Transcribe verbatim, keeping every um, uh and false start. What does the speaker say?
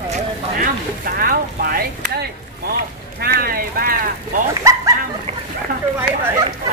Năm, sáu, bảy, đi. Một, hai, ba, bốn, năm, bảy.